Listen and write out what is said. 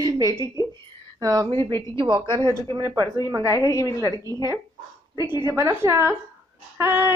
मेरी बेटी की वॉकर है जो कि मैंने परसों ही मंगाई है। ये मेरी लड़की है, देख लीजिए, बनफशा, हाय।